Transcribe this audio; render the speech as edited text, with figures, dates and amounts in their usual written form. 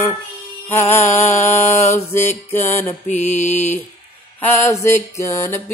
How's it gonna be? How's it gonna be?